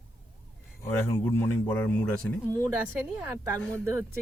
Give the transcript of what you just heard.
ওর এখন good morning বলার mood আসেনি। মুড আসেনি, আর তার মধ্যে হচ্ছে।